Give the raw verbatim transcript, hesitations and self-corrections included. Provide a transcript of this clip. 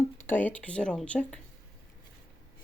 Gayet güzel olacak.